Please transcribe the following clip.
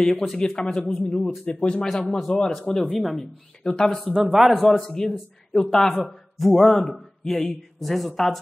Eu conseguia ficar mais alguns minutos, depois mais algumas horas. Quando eu vi, meu amigo, eu estava estudando várias horas seguidas, eu estava voando, e aí os resultados.